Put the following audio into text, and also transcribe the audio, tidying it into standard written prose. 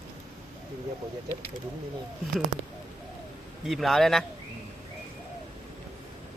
กินเดียวผมจะเต็ดไปดุ้มนี่นี่ ยิ้มแล้วเลยนะ